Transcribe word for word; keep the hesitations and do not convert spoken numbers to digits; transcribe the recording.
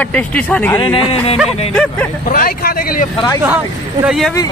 Tasty खाने के लिए। नहीं नहीं नहीं नहीं नहीं, फ्राई खाने के लिए, फ्राई खाने के लिए। तो ये भी।